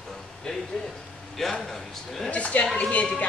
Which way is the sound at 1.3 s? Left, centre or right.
Centre.